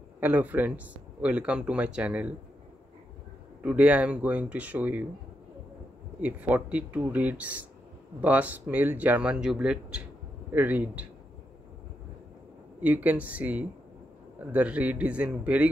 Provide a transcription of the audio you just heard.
Hello friends, welcome to my channel. Today I am going to show you a 42 reeds bass male German Jubilat reed. You can see the reed is in very